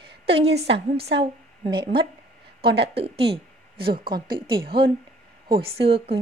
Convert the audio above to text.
Tự nhiên sáng hôm sau, mẹ mất. Con đã tự kỷ, rồi còn tự kỷ hơn. Hồi xưa cứ.